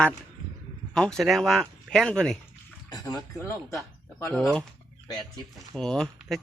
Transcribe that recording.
ท เอาแสดงว่าแพงตัวนี้ มันคือลงตัวแล้วก็ โอ้ 80 โอ้แต่